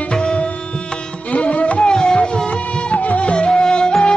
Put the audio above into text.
(no speech)